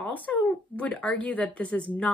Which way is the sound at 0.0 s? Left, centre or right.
Left.